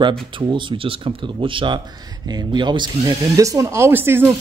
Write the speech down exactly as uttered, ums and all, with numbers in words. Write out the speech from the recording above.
Grab the tools. We just come to the wood shop and we always come here. And this one always stays in the